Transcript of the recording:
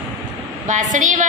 વાંસળી.